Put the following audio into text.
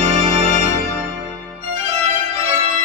(no speech)